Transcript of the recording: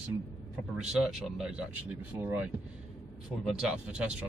Some proper research on those actually before we went out for the test run.